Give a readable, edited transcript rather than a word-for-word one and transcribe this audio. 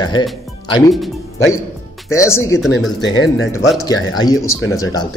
है। I mean भाई पैसे कितने मिलते हैं, नेटवर्थ क्या है, आइए उस पर नजर डालते।